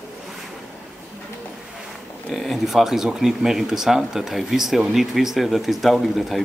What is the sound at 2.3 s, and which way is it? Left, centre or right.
Speech, centre.